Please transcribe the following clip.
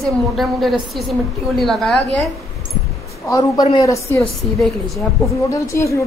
मोटे मोटे रस्सी से मिट्टी को लगाया गया है और ऊपर में रस्सी रस्सी देख लीजिए। आपको फ्लोटर चाहिए, फ्लोटर।